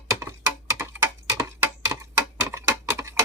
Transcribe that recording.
(no speech)